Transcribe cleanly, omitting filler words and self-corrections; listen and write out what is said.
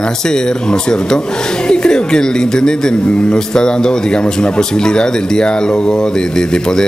Hacer, ¿no es cierto? Y creo que el intendente nos está dando, digamos, una posibilidad del diálogo, de poder.